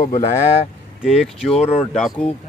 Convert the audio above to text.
बुलाया है कि एक चोर और डाकू।